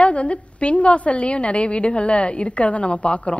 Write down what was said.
வந்து பின்வாசல்லையும் நிறைய வீடுகள்ல இருக்கிறத நம்ம பாக்குறோம்.